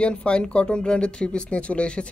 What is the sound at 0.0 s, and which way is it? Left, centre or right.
Speech, left.